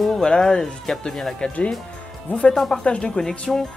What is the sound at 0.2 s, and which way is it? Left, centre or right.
Speech, left.